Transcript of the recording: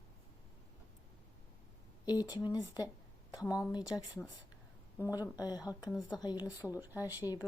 Eğitiminizi de tamamlayacaksınız. Umarım hakkınızda hayırlısı olur. Her şeyi